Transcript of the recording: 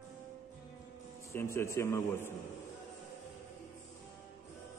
77,8.